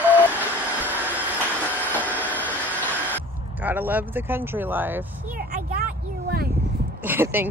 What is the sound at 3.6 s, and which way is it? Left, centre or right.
Speech, centre.